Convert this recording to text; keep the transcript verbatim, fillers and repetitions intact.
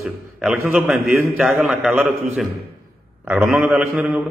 Elections అప్పుడు ఆయన చేసిన త్యాగాలు నా కళ్ళారా చూశాను. అక్కడ ఉన్నాం కదా ఎలక్షన్ జరిగినప్పుడు.